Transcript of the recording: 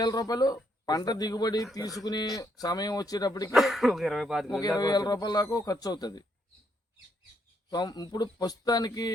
రూపాయలు పంట దిగుబడి తీసుకునే సమయం వచ్చేటప్పటికి ఒక 20,000 రూపాయల దాకా ఖర్చు అవుతుంది. సో ఇప్పుడు ప్రస్తుతానికి.